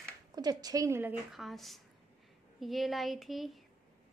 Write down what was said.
कुछ अच्छे ही नहीं लगे ख़ास। ये लाई थी।